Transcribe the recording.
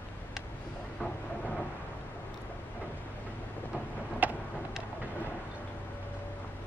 (no speech)